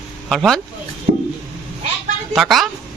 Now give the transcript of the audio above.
আরফান টাকা।